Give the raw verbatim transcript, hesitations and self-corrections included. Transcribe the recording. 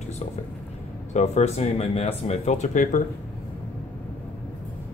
Two sulfate. So first I need my mass of my filter paper.